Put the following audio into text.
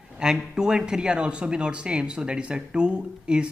And 2 and 3 are also be not same, so that is a 2 is